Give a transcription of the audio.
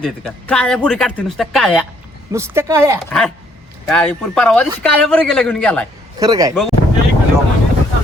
देत का काळ्या पुढे काढते नुसत्या काळ्या. नुसत्या काळ्या. हा? काळी पुरी परवा दिवशी काळ्या पुरी गेला घेऊन गेलाय. खरं काय? बघू.